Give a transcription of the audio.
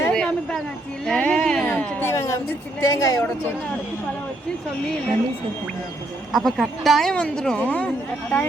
காமிப்பாங்க ஆச்சி. எல்லாருமே தீபம் காமிச்சு தேங்காய் உடச்சு பழம் வச்சு சொல்லி. அப்ப கட்டாயம் வந்துரும். கட்டாயம்.